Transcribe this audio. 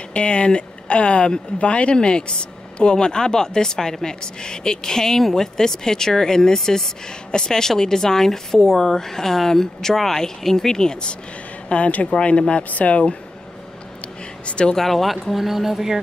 And Vitamix, well, when I bought this Vitamix, it came with this pitcher, and this is especially designed for dry ingredients to grind them up. So still got a lot going on over here.